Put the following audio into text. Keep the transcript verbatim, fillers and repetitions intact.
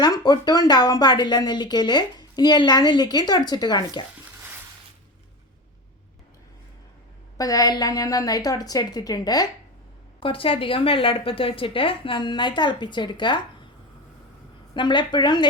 ഒട്ടും ഉണ്ടാവാൻ പാടില്ല നെല്ലിക്കയിൽ. ഇനി എല്ലാ നെല്ലിക്കയും തുടച്ചിട്ട് കാണിക്കാം. അപ്പോൾ അതെല്ലാം ഞാൻ നന്നായി തുടച്ചെടുത്തിട്ടുണ്ട്. കുറച്ചധികം വെള്ളം അടുപ്പത്ത് വെച്ചിട്ട് നന്നായി തിളപ്പിച്ചെടുക്കുക. നമ്മളെപ്പോഴും.